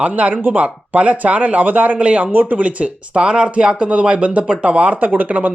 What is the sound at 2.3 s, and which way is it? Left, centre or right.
Speech, right.